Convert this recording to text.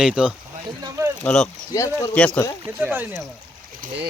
এই তো বলো, চেস কর। খেতে পারিনি আমরা।